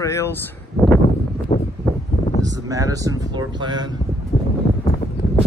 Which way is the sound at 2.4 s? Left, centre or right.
Centre.